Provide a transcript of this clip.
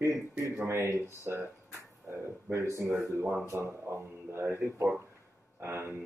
Build remains very similar to the ones on the Hillfork, and.